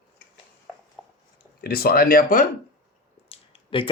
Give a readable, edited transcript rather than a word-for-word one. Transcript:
Jadi soalan dia apa? Dia